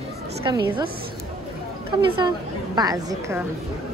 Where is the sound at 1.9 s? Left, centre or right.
Centre.